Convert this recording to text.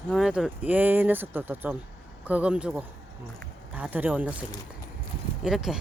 얘네들 얘 녀석들도 좀 거금 주고 다 들여온 녀석입니다. 이렇게.